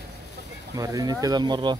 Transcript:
وريني كده المرة.